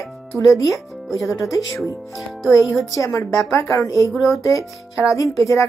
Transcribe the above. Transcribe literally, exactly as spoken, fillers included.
তুলে দিয়ে ওই চাদরটাতেই শুই। তো এই হচ্ছে আমার ব্যাপার, কারণ এইগুলোতে সারাদিন পেতে রাখা।